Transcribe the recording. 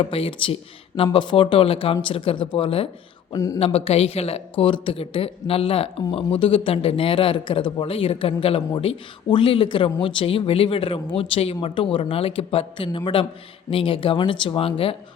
பயிற்சி நம்ம ஃபோட்டோவில் காமிச்சிருக்கிறது போல் நம்ம கைகளை கோர்த்துக்கிட்டு நல்லா முதுகுத்தண்டு நேராக இருக்கிறது போல் இரு கண்களை மூடி உள்ளிழுக்கிற மூச்சையும் வெளிவிடுற மூச்சையும் மட்டும் ஒரு நாளைக்கு 10 நிமிடம் நீங்கள் கவனித்து வாங்க.